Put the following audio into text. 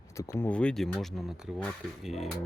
В такому виді можна накривати і.